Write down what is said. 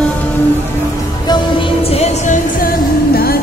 今天這雙身那。